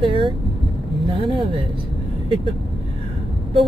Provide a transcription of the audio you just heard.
There, none of it. But